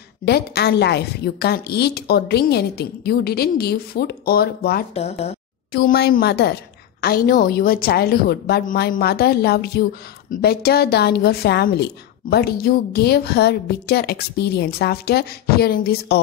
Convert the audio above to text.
Death and life. You can eat or drink anything. You didn't give food or water to my mother. I know your childhood, but my mother loved you better than your family. But you gave her bitter experience. After hearing this.